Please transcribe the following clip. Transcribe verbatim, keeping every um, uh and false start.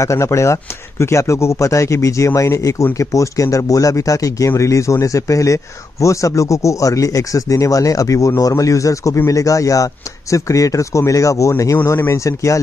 करना पड़ेगा, क्योंकि आप लोगों को पता है कि B G M I ने एक उनके पोस्ट के अंदर बोला भी था कि गेम रिलीज होने से पहले वो सब लोगों को अर्ली एक्सेस देने वाले हैं। अभी वो नॉर्मल यूजर्स को भी मिलेगा या सिर्फ क्रिएटर्स को मिलेगा वो नहीं उन्होंने मेंशन किया।